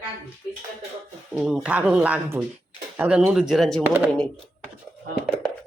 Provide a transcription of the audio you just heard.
কারণ লাগবেই। কালকে নুডলস জেরানছি মনে হয় নেই।